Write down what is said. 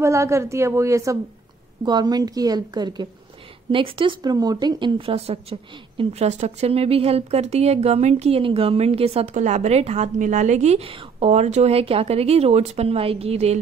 भला करती है वो ये सब गवर्नमेंट की हेल्प करके। Next is promoting infrastructure. Infrastructure में भी हेल्प करती है गवर्नमेंट की, यानी गवर्नमेंट के साथ कोलैबोरेट, हाथ मिला लेगी और जो है क्या करेगी, रोड्स बनवाएगी, रेल।